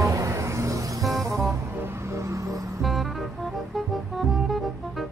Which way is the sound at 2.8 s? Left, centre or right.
Centre.